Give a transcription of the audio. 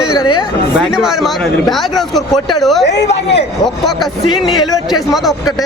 కానీ cinema background score కొట్టాడు. ఒక్కొక్క సీన్ ని ఎలివేట్ చేసి మాత్రం ఒక్కటే.